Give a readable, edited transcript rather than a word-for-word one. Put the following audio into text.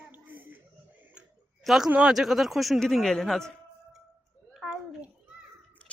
Kalkın o ağaca kadar koşun gidin gelin hadi. Hangi?